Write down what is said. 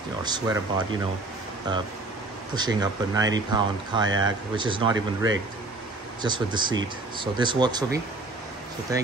or sweat about, you know, pushing up a 90-pound kayak, which is not even rigged, just with the seat. So this works for me. So thank